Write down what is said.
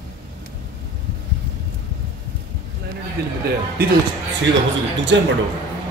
འདི་ལ་མི་འདི་འདི་འགྲོ་བྱེད་ཀྱི་ད་ཁོ་ཚོ་གི་སྡུག་ཅག་མ་འགྲོ།